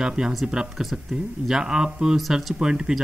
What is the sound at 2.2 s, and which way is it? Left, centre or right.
Speech, centre.